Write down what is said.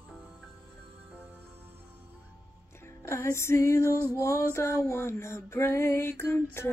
I see those walls, I wanna break them.